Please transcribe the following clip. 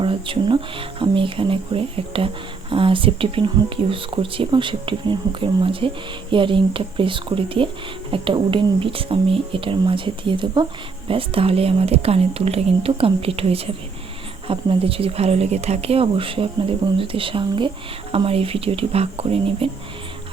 করার জন্য আমি এখানে করে একটা safety pin hook use করছি এবং সেফটি পিন হুকের মাঝে ইয়াররিংটা প্রেস করে দিয়ে একটা উডেন বিটস আমি এটার মাঝে দিয়ে দেবো। ব্যাস, তাহলে আমাদের কানের দুলটা কিন্তু কমপ্লিট হয়ে যাবে। আপনাদের যদি ভালো লেগে থাকে অবশ্যই আপনাদের বন্ধুদের সঙ্গে আমার এই ভিডিওটি ভাগ করে নেবেন।